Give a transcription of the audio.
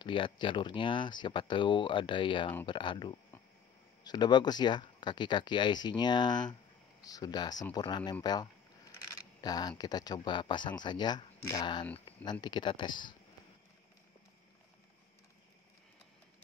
Lihat jalurnya, siapa tahu ada yang beradu. Sudah bagus ya, kaki-kaki IC-nya sudah sempurna nempel. Dan kita coba pasang saja dan nanti kita tes.